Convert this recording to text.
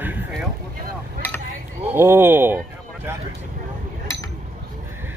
Oh.